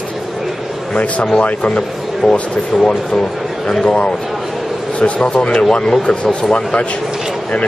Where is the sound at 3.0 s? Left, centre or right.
Centre.